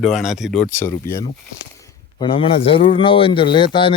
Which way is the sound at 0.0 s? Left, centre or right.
Centre.